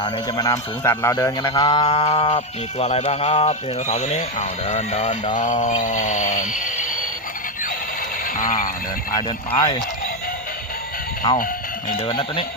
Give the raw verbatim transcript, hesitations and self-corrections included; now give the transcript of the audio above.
อันนี้จะมานำฝูงสัตว์เราเดินกันนะครับ มีตัวอะไรบ้างครับไดโนเสาร์ตัวนี้เอาเดินเดินเดิน อ่าเดินไปเดินไป เอาไม่เดินนะตัวนี้